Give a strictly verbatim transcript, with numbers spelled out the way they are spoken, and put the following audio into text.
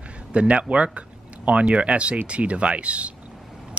The network on your S A T device.